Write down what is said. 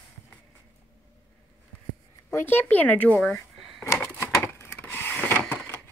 Well, he can't be in a drawer.